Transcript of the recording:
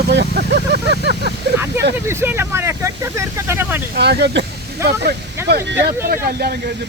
അദ്ദേഹത്തിന്റെ വിഷയമല്ല മോനെ, കെട്ട് തീർക്ക തന്നെ പണി. എത്ര കല്യാണം കഴിഞ്ഞ്?